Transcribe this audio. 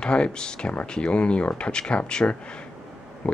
Types, camera key only or touch capture.